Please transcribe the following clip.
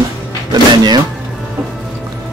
The menu.